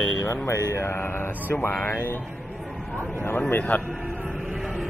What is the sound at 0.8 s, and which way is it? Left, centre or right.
Speech, left.